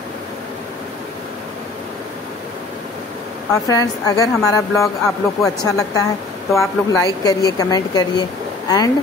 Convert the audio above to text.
और फ्रेंड्स, अगर हमारा ब्लॉग आप लोग को अच्छा लगता है तो आप लोग लाइक करिए, कमेंट करिए एंड।